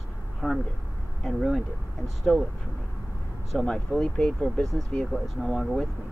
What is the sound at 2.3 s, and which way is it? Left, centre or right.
Speech, centre.